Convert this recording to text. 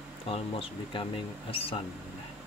Almost becoming a sun.